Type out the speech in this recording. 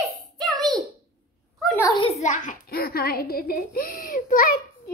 Silly! Who noticed that? I did it. Black.